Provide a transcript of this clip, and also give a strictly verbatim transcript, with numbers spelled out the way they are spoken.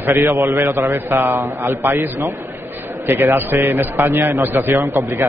Preferido volver otra vez a, al país, ¿no?, que quedarse en España en una situación complicada.